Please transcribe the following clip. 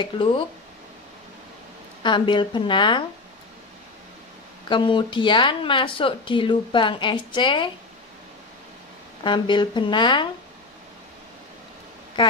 Loop, ambil benang, kemudian masuk di lubang SC, ambil benang,